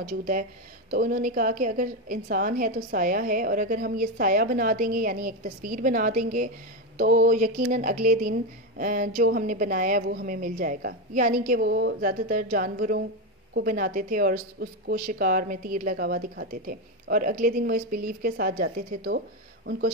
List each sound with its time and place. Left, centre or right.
0.0 s a woman's voice: right